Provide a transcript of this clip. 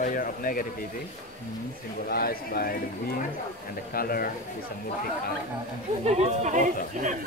Of negativity, symbolized by the wind, and the color is a multicolor. Water.